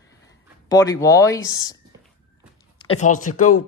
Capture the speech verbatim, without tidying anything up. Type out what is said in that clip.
Body-wise, if I was to go